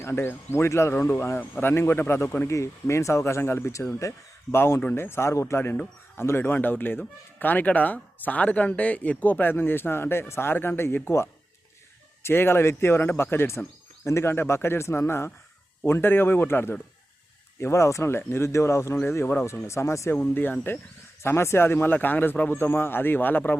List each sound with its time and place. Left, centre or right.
0.0 s speech: left
19.6 s speech: left
20.1 s speech: left